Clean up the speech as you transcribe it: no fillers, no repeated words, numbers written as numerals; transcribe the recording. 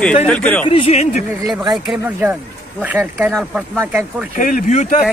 كاين يجي عندك. اللي بغى يكري من الخير، كاين l'appartement، كاين كلشي. كاين البيوتات.